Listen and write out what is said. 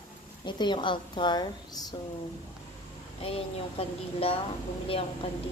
Ito yung altar. So, ayan yung kandila. Bumili akong kandila.